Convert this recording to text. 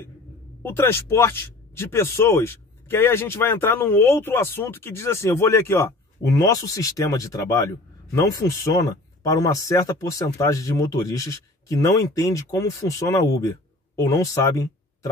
O transporte de pessoas, que aí a gente vai entrar num outro assunto que diz assim, eu vou ler aqui, ó. O nosso sistema de trabalho não funciona para uma certa porcentagem de motoristas que não entende como funciona a Uber ou não sabem.